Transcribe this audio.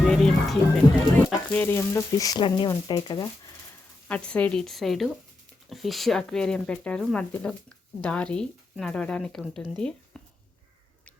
Aquarium theme పెట్టారు. అక్వేరియంలో ఫిష్లు అన్నీ ఉంటాయి కదా, అటు సైడ్ ఇటు side fish aquarium పెట్టారు. మధ్యలో దారి నడవడానికి ఉంటుంది.